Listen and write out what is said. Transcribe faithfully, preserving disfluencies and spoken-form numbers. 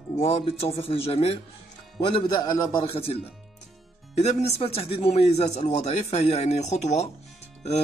وبالتوفيق للجميع، ونبدأ على بركة الله. إذا بالنسبة لتحديد مميزات الوضعي فهي يعني خطوة.